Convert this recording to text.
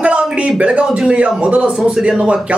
ಅಂಗಡಿ ಬೆಳಗಾವಿ ಜಿಲ್ಲೆಯ ಮೊದಲ ಸಂಸದೆ ಎನ್ನುವ.